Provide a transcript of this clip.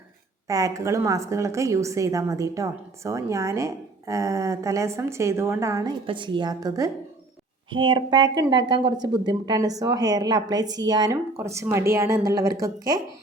പാക്കുകളും മാസ്കുകളൊക്കെ use ചെയ്താൽ മതി കേട്ടോ. സോ ഞാൻ തലേദിവസം ചെയ്തുകൊണ്ടാണ് ഇപ്പോൾ ചെയ്യാത്തത്. ഹെയർ പാക്ക് ഉണ്ടാക്കാൻ കുറച്ച് ബുദ്ധിമുട്ടാണ്. സോ ഹെയറിൽ അപ്ലൈ ചെയ്യാനും കുറച്ച് മടിയാണ് എന്നുള്ളവർക്കൊക്കെ.